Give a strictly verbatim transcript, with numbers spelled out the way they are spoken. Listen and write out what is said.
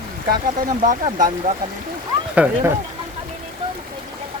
Kakatay ng baka, ang daming baka dito. Ayun. Lang kami nito, magkaibigan lang.